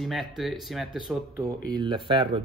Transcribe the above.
Si mette sotto il ferro.